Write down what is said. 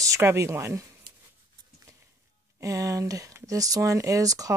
Scrubby one. And this one is called